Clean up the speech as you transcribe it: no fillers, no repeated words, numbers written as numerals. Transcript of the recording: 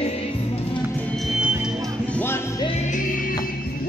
One day.